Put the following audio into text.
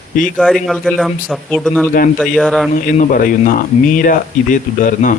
ഈ കാര്യങ്ങൾക്കെല്ലാം സപ്പോർട്ട് നൽകാൻ തയ്യാറാണ് എന്ന് പറയുന്ന മീര ഇതേ തുടർന്ന്.